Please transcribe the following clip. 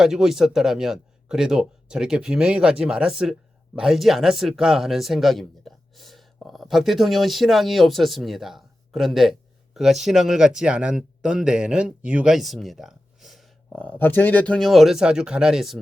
가지고 있었더라면 그래도 저렇게 비명에 가지 말지 않았을까 하는 생각입니다. 박 대통령은 신앙이 없었습니다. 그런데 그가 신앙을 갖지 않았던 데에는 이유가 있습니다. 박정희 대통령은 어려서 아주 가난했습니다.